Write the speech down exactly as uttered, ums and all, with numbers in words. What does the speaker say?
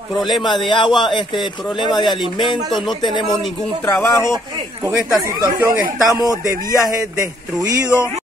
Problema de agua, este problema de alimentos, no tenemos ningún trabajo. Con esta situación estamos de viaje destruidos.